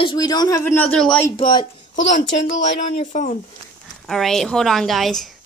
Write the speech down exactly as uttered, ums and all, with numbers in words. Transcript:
We don't have another light, but hold on, turn the light on your phone. All right, hold on, guys.